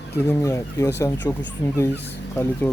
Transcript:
Dedim ya, piyasanın çok üstündeyiz. Kalite.